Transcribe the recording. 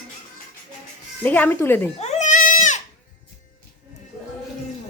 দেখি আমি তুলে দিই।